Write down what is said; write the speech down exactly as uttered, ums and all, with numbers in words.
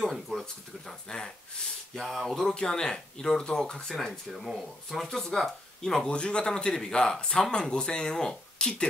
うにこれを作ってくれたんですね。いやー、驚きはね、いろいろと隠せないんですけども、その一つが今ごじゅう型のテレビがさんまんごせんえんを切ってる。